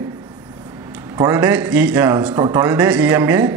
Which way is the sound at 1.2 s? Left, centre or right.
Centre.